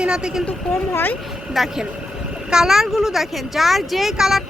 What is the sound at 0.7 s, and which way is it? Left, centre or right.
Speech, left.